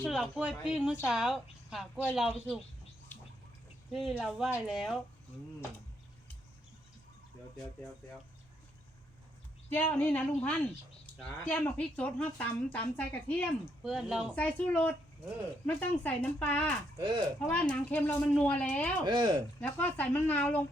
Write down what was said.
เรากล้วยปิ้งเมื่อเช้าค่ะกล้วยเราไปสุก ที่เราไหว้แล้ว เดี๋ยวเดี๋ยวเดี๋ยวเดี๋ยว แจ่วนี่นะลุงพันธุ์ จ้า แจ่วมะพริกสดห้าตำตำใส่กระเทียม เพื่อนเรา ใส่ชูรส เออ ไม่ต้องใส่น้ำปลา เออ เพราะว่าหนังเค็มเรามันนัวแล้ว เออ แล้วก็ใส่มะนาวลง